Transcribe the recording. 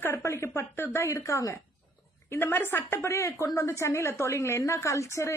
கற்பழிக்கப்பட்டு தான் இருக்காங்க. இந்த மாதிரி சட்டப்படி கொண்டு வந்து சென்னையில தொலைங்களே, என்ன கல்ச்சர்?